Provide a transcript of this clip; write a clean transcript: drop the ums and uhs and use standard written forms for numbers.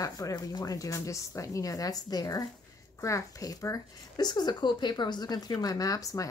Whatever you want to do. I'm just letting you know that's there. Graph paper. This was a cool paper. I was looking through my maps, my